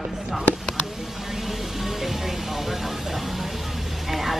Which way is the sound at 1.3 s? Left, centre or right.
Centre.